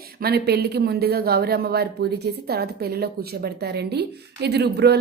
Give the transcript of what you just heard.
మన పెళ్లికి ముందుగా గౌరీ అమ్మవారి పూజ చేసి తర్వాత పెళ్లిలో కూర్చోబెడతారండి. ఇది రుబ్రోలు.